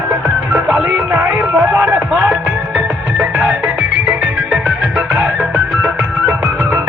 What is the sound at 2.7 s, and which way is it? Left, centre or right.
Music, centre.